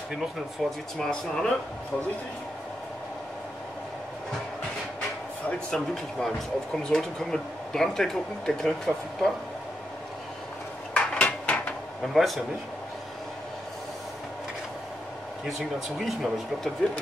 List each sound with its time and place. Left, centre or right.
0.2 s speech: centre
5.5 s speech: centre
10.9 s dishes: centre
12.1 s speech: centre
16.0 s speech: centre